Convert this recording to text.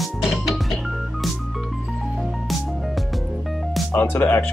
Onto the actual.